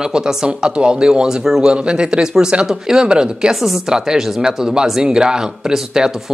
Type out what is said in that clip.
A cotação atual de 11,93%. E lembrando que essas estratégias, método Bazin, Graham, preço teto,